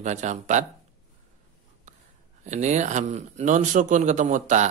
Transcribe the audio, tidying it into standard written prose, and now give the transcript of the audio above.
Baca 4. Ini nun sukun ketemu ta.